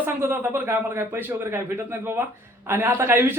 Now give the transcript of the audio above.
सांगतो आता बरं का, आम्हाला काय पैसे वगैरे काय भेटत नाहीत बाबा. आणि आता काही विषय.